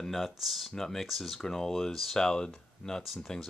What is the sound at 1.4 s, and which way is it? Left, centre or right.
Speech, centre.